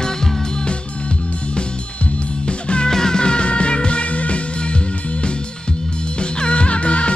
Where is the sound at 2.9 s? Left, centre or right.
Centre; by 4.8 s left.